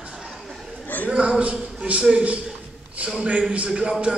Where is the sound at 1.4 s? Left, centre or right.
Right.